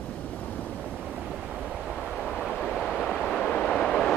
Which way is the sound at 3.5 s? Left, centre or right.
Centre.